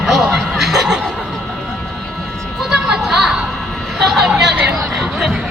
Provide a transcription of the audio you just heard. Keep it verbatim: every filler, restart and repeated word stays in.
어. 포장마차. 미안해요.